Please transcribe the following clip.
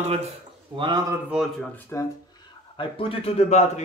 100 volt, you understand? I put it to the battery.